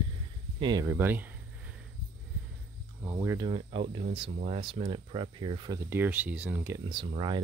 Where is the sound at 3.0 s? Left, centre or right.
Centre.